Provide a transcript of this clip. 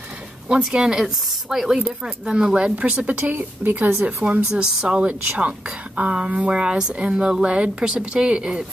Once again, it's slightly different than the lead precipitate because it forms this solid chunk, whereas in the lead precipitate it